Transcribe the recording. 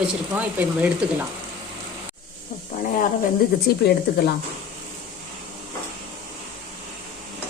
வச்சுருக்கோம். இப்போ நம்ம எடுத்துக்கலாம். பணியாரம் வெந்துக்குச்சு. இப்போ எடுத்துக்கலாம்.